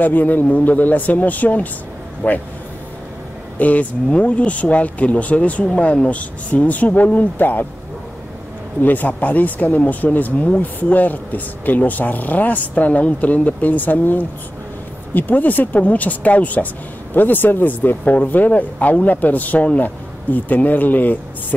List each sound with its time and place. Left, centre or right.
0.0 s a man's voice: left
3.5 s speech: left
8.8 s speech: left